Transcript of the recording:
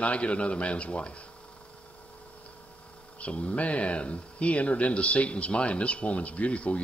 I get another man's wife? So man, he entered into Satan's mind, this woman's beautiful.